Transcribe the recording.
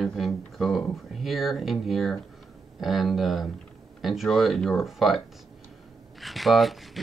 You can go over here, in here, and enjoy your fight. But